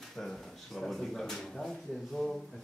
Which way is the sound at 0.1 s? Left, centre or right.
Centre.